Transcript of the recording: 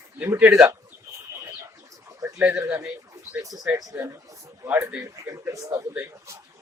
లిమిటెడ్గా ఫెర్టిలైజర్ కానీ పెస్టిసైడ్స్ కానీ వాడితే కెమికల్స్ తగ్గుతాయి.